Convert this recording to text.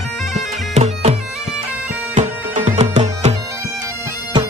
(no speech)